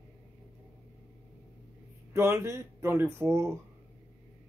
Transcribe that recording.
2024.